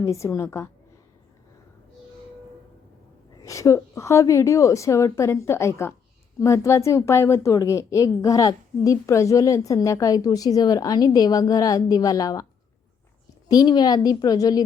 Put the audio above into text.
विसरू नका. हा व्हिडिओ शेवटपर्यंत ऐका. महत्त्वाचे उपाय व तोडगे. एक, घरात दीप प्रज्वलन. संध्याकाळी तुळशीजवळ आणि देवाघरात दिवा लावा. 3 वेळा दीप प्रज्वलित.